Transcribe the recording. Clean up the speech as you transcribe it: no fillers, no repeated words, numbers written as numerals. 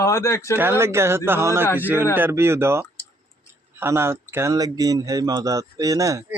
কেন লাগে তো হঅ না, কিছু ইন্টারভিউ দঅ। হানা কেন লাইগ্গিন, হেই মজা অইয়ে না?